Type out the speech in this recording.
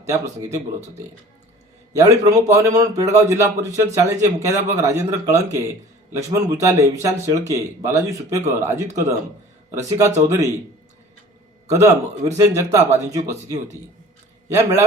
त्याप्रसंगी ते बोलत होते. यावेळी प्रमुख पाहुणे म्हणून पेडगाव जिल्हा परिषद शाळेचे मुख्याध्यापक राजेंद्र कळंके, लक्ष्मण बुचाले, विशाल शेळके, बालाजी सुपेकर, अजित कदम, रसिका चौधरी कदम, वीरसेन जगताप आदींची उपस्थिती होती. या मेळाव्यात.